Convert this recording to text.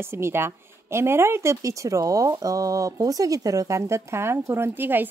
있습니다. 에메랄드 빛으로 보석이 들어간 듯한 그런 띠가.